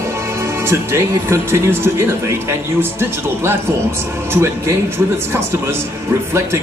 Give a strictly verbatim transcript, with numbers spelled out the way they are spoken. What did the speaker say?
Today, it continues to innovate and use digital platforms to engage with its customers, reflecting